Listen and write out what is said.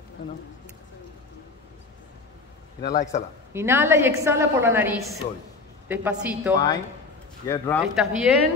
No. Inhala, exhala. Inhala y exhala por la nariz. Slowly. Despacito. Fine. Eardrum. ¿Estás bien?